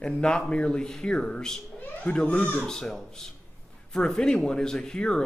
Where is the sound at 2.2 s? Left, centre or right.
Left.